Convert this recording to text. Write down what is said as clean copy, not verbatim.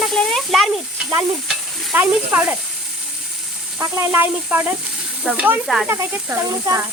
टाकलेलं आहे लाल मिर्च, लाल मिर्च, लाल मिर्च पावडर टाकलाय. लाल मिर्च पावडर 2 स्पून टाकायचे चवीनुसार.